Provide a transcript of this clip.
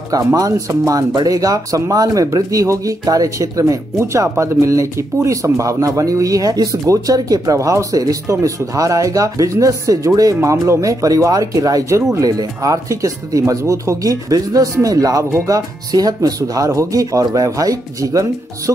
आपका मान सम्मान बढ़ेगा, सम्मान में वृद्धि होगी। कार्य क्षेत्र में ऊंचा पद मिलने की पूरी संभावना बनी हुई है। इस गोचर के प्रभाव से रिश्तों में सुधार आएगा। बिजनेस से जुड़े मामलों में परिवार की राय जरूर ले लें। आर्थिक स्थिति मजबूत होगी, बिजनेस में लाभ होगा, सेहत में सुधार होगी और वैवाहिक जीवन सुख।